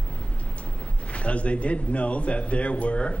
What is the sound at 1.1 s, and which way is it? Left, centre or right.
Speech, left.